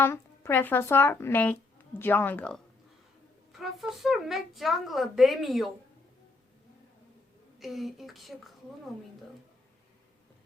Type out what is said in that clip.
Profesör McGonagall. Profesör McJungle'a demiyor. İlk şık Luna mıydı?